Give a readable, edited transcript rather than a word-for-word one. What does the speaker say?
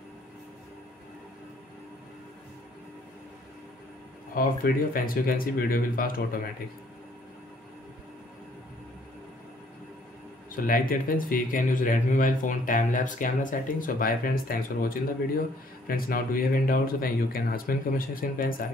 Off video friends, you can see video will fast automatic. So like that friends, we can use Redmi mobile phone time-lapse camera setting. So bye friends, thanks for watching the video. Friends, now do you have any doubts, then you can ask me in comment section friends. I